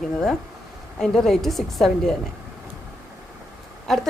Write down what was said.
അതിന്റെ റേറ്റ് 670 തന്നെ. അടുത്ത.